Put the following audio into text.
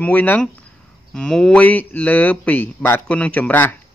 មួយនឹង1លើ2បាទគុណនឹងចម្រាស់។